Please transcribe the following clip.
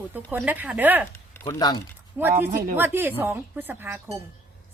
ทุกคนนะคะเด้อ คนดัง งวดที่ 10งวดที่2พฤษภาคม